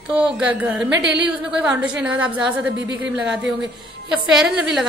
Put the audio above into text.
तो घर में डेली यूज में कोई फाउंडेशन नहीं लगाता, आप ज़्यादा से ज़्यादा बीबी क्रीम लगाते होंगे या fair and lovely.